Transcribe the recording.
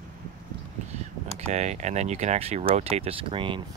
Okay, and then you can actually rotate the screen.